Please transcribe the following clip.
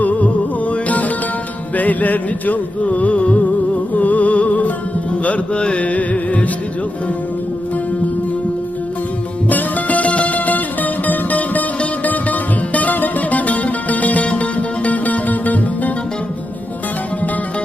Beyler nice oldu, kardeş nice oldu.